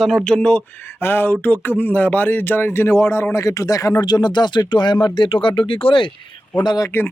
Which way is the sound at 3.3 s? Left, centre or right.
Left.